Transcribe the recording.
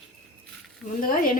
ముందుగా.